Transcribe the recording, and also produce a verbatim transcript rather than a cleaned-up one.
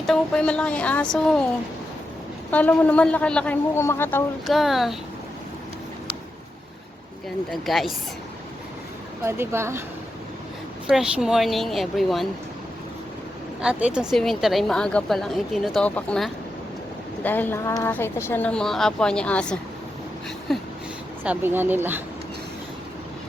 Kita mo pa yung malaking aso. Kala mo naman laki-laki mo kung makatahol ka. Ganda, guys. O, diba? Fresh morning, everyone. At itong si Winter ay maaga pa lang itinutopak na. Dahil nakakakita siya ng mga kapwa niya aso. Sabi nga nila.